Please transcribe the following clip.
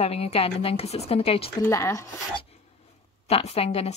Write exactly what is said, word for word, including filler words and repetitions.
Sewing again, and then because it's gonna go to the left, that's then gonna